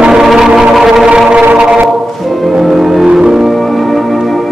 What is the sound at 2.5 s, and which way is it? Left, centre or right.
Music, centre.